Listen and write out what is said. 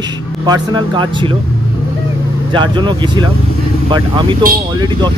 Personal কাজ ছিল যার জন্য গেছিলাম, বাট আমি তো অলরেডি।